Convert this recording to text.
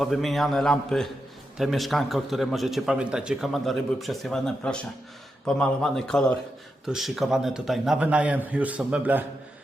Wymieniane lampy, te mieszkanko, które możecie pamiętać, gdzie komandory były przesuwane, proszę. Pomalowany kolor, to już szykowane tutaj na wynajem, już są meble.